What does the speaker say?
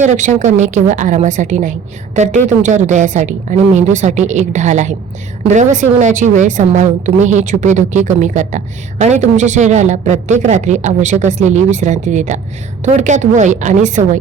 रक्षण करणे केवळ आरामासाठी नाही, तर ते तुमच्या हृदयासाठी आणि मेंदूसाठी एक ढाल आहे. द्रव सेवनाची वेळ सांभाळून तुम्ही हे छुपे धोके कमी करता आणि तुमच्या शरीराला प्रत्येक रात्री आवश्यक असलेली विश्रांती देता. थोडक्यात, वय आणि सवय.